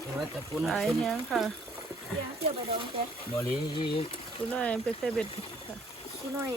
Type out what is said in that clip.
หลายแฮงค่ะ เสียไปดองแก บ่ลี กูน้อยไปใส่เบ็ดค่ะ กูน้อย